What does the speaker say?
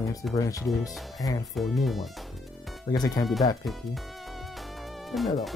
They were introduced a handful of new ones. I guess I can't be that picky. But no,